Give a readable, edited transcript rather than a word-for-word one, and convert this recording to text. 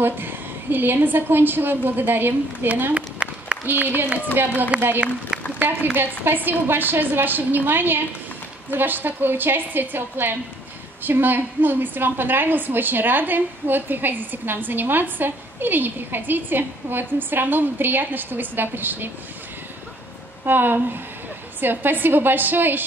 Вот, Елена закончила. Благодарим, Лена. И, Елена, тебя благодарим. Итак, ребят, спасибо большое за ваше внимание, за ваше такое участие теплое. В общем, мы, ну, если вам понравилось, мы очень рады. Вот, приходите к нам заниматься или не приходите. Вот, но все равно приятно, что вы сюда пришли. Все, спасибо большое.